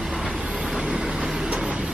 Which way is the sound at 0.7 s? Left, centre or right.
Centre.